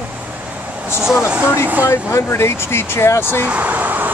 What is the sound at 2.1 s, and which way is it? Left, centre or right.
Speech, left.